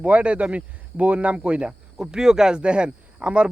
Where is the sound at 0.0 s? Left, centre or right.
Right.